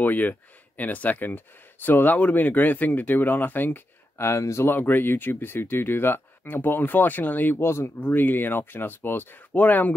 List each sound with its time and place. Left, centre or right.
0.0 s speech: left
4.2 s speech: left
4.6 s speech: left
7.6 s speech: left
8.0 s speech: left